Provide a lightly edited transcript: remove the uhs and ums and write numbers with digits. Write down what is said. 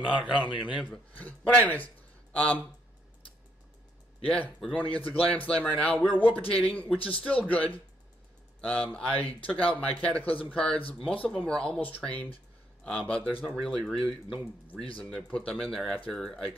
Not counting the enhancement. But anyways, yeah, we're going against the Glam Slam right now. We're whoopitating, which is still good. I took out my Cataclysm cards. Most of them were almost trained, but there's no really no reason to put them in there after I